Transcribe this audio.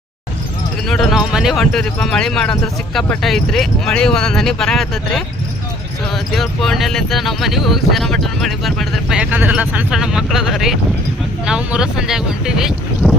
ಈಗ ನೋಡ್ರಿ, ನಾವು ಮನೆಗೆ ಹೊಂಟಿವ್ರಿಪ್ಪ. ಮಳೆ ಮಾಡಂದ್ರೆ ಸಿಕ್ಕಾಪಟ್ಟೆ ಐತ್ರಿ ಮಳೆ, ಒಂದೊಂದು ಹನಿ ಬರಾಕತ್ತೈತ್ರಿ. ಸೊ ದೇವ್ರ ಪುಣ್ಯಲಿಂದ ನಾವು ಮನೆಗೆ ಹೋಗಿ ಸೇರೋ ಮಟ್ಟ ಮಳೆ ಬರಬಾರ್ದ್ರಿಪ್ಪ. ಯಾಕಂದ್ರೆ ಎಲ್ಲ ಸಣ್ಣ ಸಣ್ಣ ಮಕ್ಳು ಅದಾವ್ರಿ. ನಾವು ಮೂರ ಸಂಜೆಗೆ ಹೊಂಟೀವಿ.